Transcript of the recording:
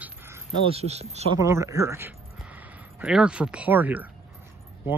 Now let's just swap on over to Eric. Eric for par here.